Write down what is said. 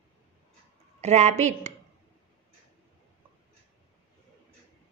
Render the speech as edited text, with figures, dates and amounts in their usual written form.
Rabbit.